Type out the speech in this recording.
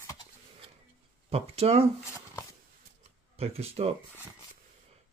Pupitar, Pokestop,